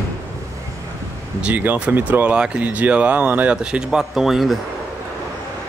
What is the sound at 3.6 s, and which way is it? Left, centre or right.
Speech, centre.